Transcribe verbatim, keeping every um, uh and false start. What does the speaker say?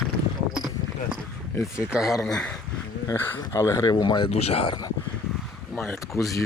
І це яка гарна. Ех, але гриву має дуже гарну. Має таку.